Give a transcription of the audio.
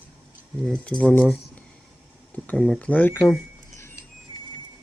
От вона така наклейка.